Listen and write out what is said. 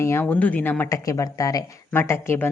ಒಂದು ದಿನ ಮಠಕ್ಕೆ ಬರ್ತಾರೆ. ಮಠಕ್ಕೆ ಬಂದು.